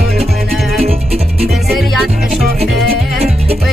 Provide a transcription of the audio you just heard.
În mână, meseria de șofer.